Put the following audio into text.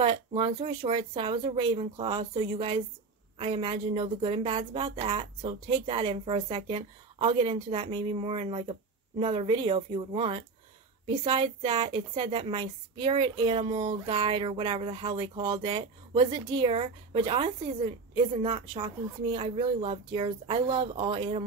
But long story short, so I was a Ravenclaw, so you guys, I imagine, know the good and bads about that. So take that in for a second. I'll get into that maybe more in like another video if you would want. Besides that, it said that my spirit animal guide, or whatever the hell they called it, was a deer, which honestly isn't not shocking to me. I really love deers. I love all animals.